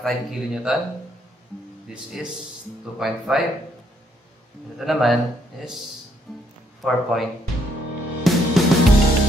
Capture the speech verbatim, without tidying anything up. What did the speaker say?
five kilonewton. This is two point five. Ito naman is four point.